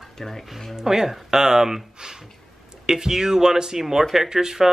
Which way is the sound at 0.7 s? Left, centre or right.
Centre.